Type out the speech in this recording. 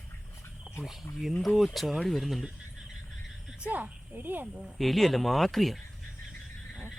എന്തോ ചാടി വരുന്നുണ്ട്. എലിയല്ല, മാക്രിയ.